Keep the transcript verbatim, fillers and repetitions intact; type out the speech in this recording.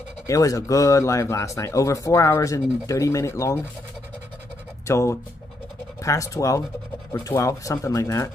It was a good live last night. Over four hours and thirty minute long. Till past twelve or twelve, something like that.